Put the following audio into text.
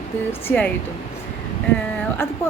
തീർച്ചയായിട്ടും. അത്.